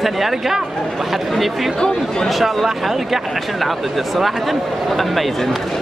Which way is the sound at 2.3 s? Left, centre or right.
Centre.